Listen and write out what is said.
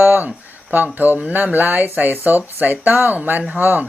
อง พ่องถมน้ำลายใส่ศพใส่ต๊องมันฮ้อง